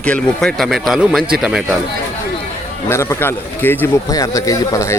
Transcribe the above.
KG 30 టమాటాలు, మంచి టమాటాలు. మిరపకాయలు కేజీ 30, అర్ధ కేజీ 15.